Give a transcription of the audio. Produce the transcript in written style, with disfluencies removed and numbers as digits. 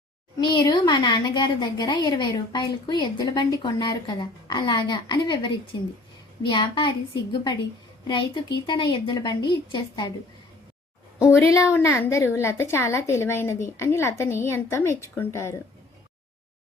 మీరు మా నాన్నగారి దగ్గర 20 రూపాయలకు ఎద్దుల బండి కొన్నారు కదా, అలాగా అని వివరించింది. వ్యాపారి సిగ్గుపడి రైతుకి తన ఎద్దుల బండి ఇచ్చేస్తాడు. ఊరిలో ఉన్న అందరూ లత చాలా తెలివైనది అని లతని ఎంతో మెచ్చుకుంటారు.